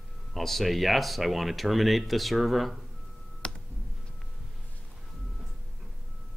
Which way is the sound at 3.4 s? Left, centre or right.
Left.